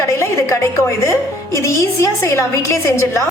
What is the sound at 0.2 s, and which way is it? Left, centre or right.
A woman's voice, left.